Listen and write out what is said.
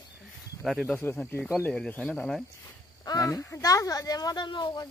राति 10 बजीसम्म टिभी कसले हेर्दैछ होइन तँलाई? नानी? 10 बजे म त 9 बजे।